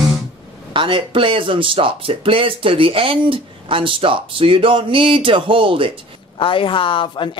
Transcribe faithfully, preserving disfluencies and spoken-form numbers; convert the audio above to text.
And it plays and stops. It plays to the end and stops. So you don't need to hold it. I have an